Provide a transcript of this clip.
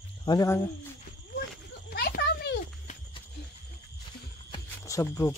आजा आजा। Wait for me. सब लोग।